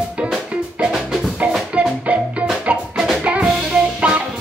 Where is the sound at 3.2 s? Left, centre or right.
Centre.